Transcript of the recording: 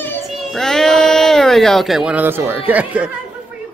There we go. Okay, one of those will work. Okay.